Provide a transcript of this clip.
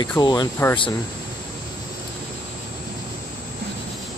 Cool in person.